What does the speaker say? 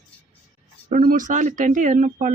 2-3 సార్లు ఇట్టంటే ఏదన్నా.